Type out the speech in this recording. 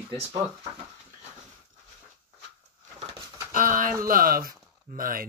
This book. I love my